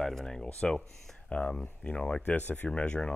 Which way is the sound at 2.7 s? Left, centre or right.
Left.